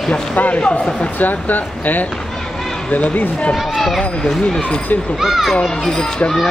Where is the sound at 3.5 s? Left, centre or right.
Centre.